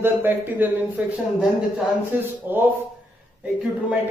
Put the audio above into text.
Other bacterial infection, then the chances of acute rheumatic